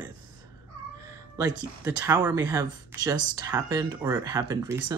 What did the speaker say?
Like the Tower may have just happened or it happened recently.